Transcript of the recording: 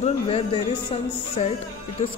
Where there is sunset, it is.